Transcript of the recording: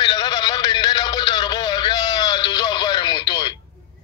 Kaka mabende nakota robo babia tozo avoir moto oyo.